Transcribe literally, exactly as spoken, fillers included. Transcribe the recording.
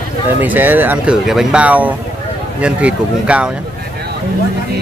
Đây mình sẽ ăn thử cái bánh bao nhân thịt của vùng cao nhé.